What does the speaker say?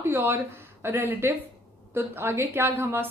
Your relative, तो आगे क्या घमासान।